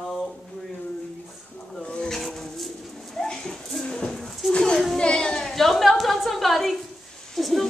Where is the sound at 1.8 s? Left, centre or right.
Centre.